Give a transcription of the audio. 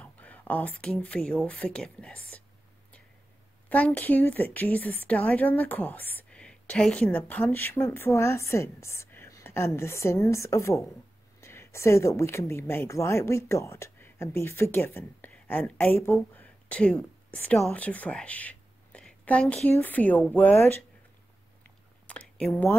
asking for your forgiveness. Thank you that Jesus died on the cross, taking the punishment for our sins and the sins of all, so that we can be made right with God and be forgiven and able to start afresh. Thank you for your word in 1